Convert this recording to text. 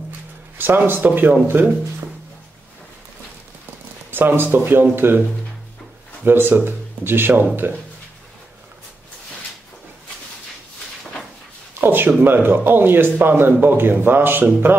Psalm 105, Psalm 105, werset 10. Od 7. On jest Panem Bogiem waszym,